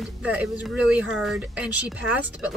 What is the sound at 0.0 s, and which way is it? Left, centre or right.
Speech, centre.